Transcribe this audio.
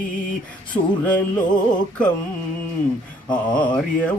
సురలోకం. Arya.